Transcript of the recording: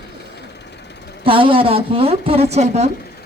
தாயாராகிய Thiruchelvam.